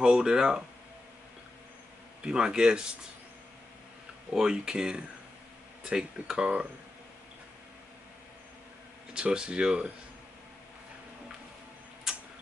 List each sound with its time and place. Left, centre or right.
0.0 s speech: centre
2.2 s speech: centre
4.3 s speech: centre
9.1 s speech: centre
12.1 s tick-tock: centre